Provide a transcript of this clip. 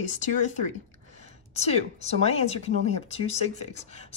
2 or 3? 2. So my answer can only have 2 sigfigs.